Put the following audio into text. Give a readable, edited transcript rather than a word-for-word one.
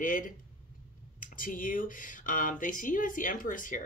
To you. They see you as the Empress here.